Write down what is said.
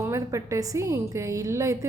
మీద పెట్టేసి ఇంకా ఇల్లు అయితే.